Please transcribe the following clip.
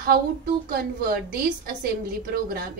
How to convert this assembly program.